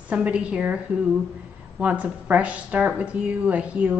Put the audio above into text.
Somebody here who wants a fresh start with you, a healing.